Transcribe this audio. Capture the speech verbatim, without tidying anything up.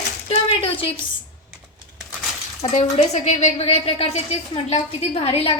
Tomato chips. आता एवढे सगळे वेगवेगळे प्रकारचे चिप्स म्हटल्यावर किती भारी लाग.